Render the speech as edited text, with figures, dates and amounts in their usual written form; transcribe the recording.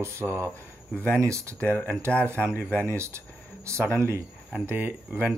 Vanished, their entire family vanished suddenly, and they went.